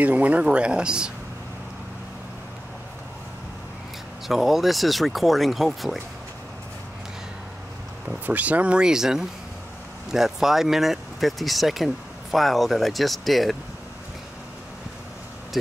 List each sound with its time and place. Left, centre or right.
0.0 s speech: right
4.3 s speech: centre
8.3 s speech: right; by 13.6 s centre
15.5 s speech: centre